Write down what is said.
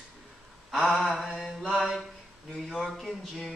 I like New York in June.